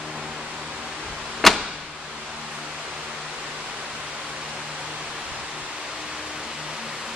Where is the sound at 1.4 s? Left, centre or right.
Centre.